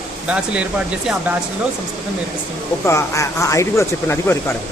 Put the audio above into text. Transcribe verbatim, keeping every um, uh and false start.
బ్యాచ్లు ఏర్పాటు చేసి ఆ బ్యాచ్లో సంస్కృతం నేర్పిస్తున్నాం. ఒక ఐడి కూడా చెప్పండి, అది కూడా రికార్డు.